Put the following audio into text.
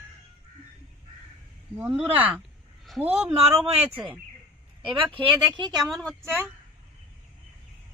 বন্ধুরা, খুব নরম হয়েছে। এবার খেয়ে দেখি কেমন হচ্ছে।